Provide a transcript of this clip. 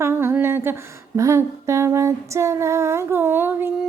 Palaka Bhaktavatsala Govinda.